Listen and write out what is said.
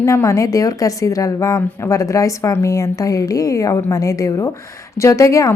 ಇನ್ನು ಮನೆ ದೇವ್ರು ಕರೆಸಿದ್ರಲ್ವಾ, ವರದರಾಯ ಸ್ವಾಮಿ ಅಂತ ಹೇಳಿ ಅವ್ರ ಮನೆ ದೇವರು ಜೊತೆಗೆ.